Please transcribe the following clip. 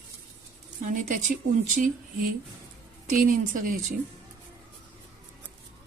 आणि त्याची उंची ही 3 इंच घ्यायची.